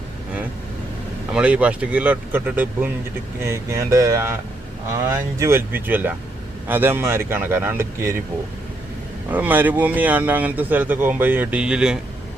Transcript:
നമ്മൾ ഈ ഫസ്റ്റ് ഗിയറിലൊക്കെ ഇട്ടിട്ട് ബുഞ്ചിട്ട് ഇങ്ങനെ ആഞ്ച് വലിപ്പിച്ചുമല്ല, അതേമാതിരിക്കാണ്. കാരണം കയറി പോകും. നമ്മൾ മരുഭൂമി ആണ്ട് അങ്ങനത്തെ സ്ഥലത്തൊക്കെ പോകുമ്പോൾ ഈ ഇടിയിൽ.